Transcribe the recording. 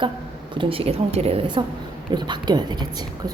부등식의 성질에 의해서 이렇게 바뀌어야 되겠지. 그래서.